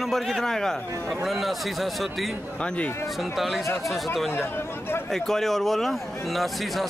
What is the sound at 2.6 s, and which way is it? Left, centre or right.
Speech, centre.